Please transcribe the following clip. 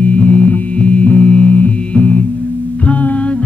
(no speech)